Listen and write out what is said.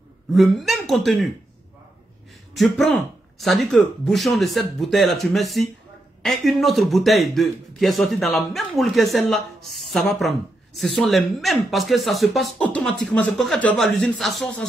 Le même contenu. Tu prends, ça dit que bouchon de cette bouteille-là, tu mets ici, une autre bouteille qui est sortie dans la même moule que celle-là, ça va prendre. Ce sont les mêmes parce que ça se passe automatiquement. C'est pourquoi quand tu vas à l'usine, ça sort, ça